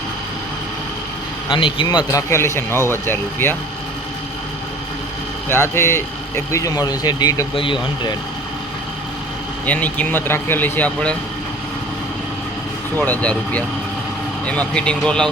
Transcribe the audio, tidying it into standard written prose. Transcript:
આની કિંમત રાખેલી છે 9,000 રૂપિયા. આથી એક બીજું મોડલ છે DW 100, એની કિંમત રાખેલી છે આપણે 16,000 રૂપિયા. એમાં ફિટિંગ રોલ.